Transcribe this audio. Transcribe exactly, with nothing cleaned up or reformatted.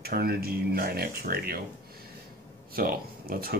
Turnigy nine X radio. So let's hook.